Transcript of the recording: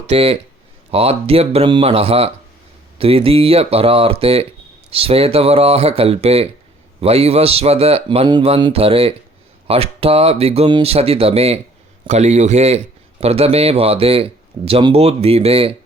தே ஆத்ய பிரம்மணः த்விதீய பரார்த்தே ஸ்வேதவராக கல்பே Vaivasvata மன்வந்தரே அஷ்டாவிகும்சதிதமே கலியுகே பிரதமே Badhe ஜம்பூத்வீபே.